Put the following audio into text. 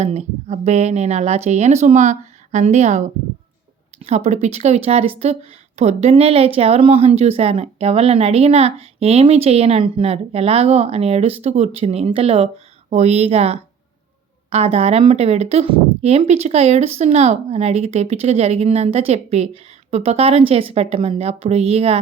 అంది. అబ్బే, నేను అలా చెయ్యను సుమా అంది ఆవు. అప్పుడు పిచ్చుక విచారిస్తూ, పొద్దున్నే లేచి ఎవరి మొహం చూశాను, ఎవరిని అడిగినా ఏమీ చెయ్యను అంటున్నారు, ఎలాగో అని ఏడుస్తూ కూర్చుంది. ఇంతలో ఓ ఈగ ఆ దారెమ్మట వెడుతూ, ఏం పిచ్చుక ఏడుస్తున్నావు అని అడిగితే పిచ్చుక జరిగిందంతా చెప్పి ఉపకారం చేసి పెట్టమంది. అప్పుడు ఈగ.